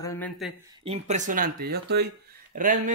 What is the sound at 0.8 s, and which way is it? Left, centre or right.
Speech, centre.